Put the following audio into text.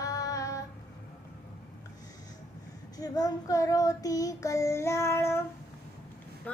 शुभं करोति कल्याणम्.